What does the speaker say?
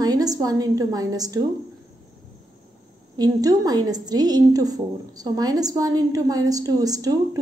Minus 1 into minus 2 into minus 3 into 4. So minus 1 into minus 2 is 2, 2.